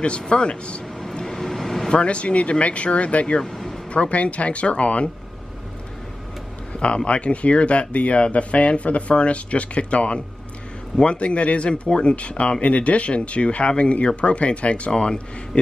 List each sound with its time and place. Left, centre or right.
0.3 s speech: left
1.0 s vehicle: centre
1.9 s speech: left
3.5 s a sound: centre
3.9 s speech: left
6.7 s a sound: left
7.1 s speech: left